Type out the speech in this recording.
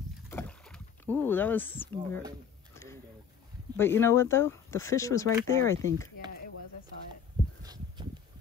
Ooh, that was... But you know what though? The fish was right there, I think. Yeah, it was. I saw it.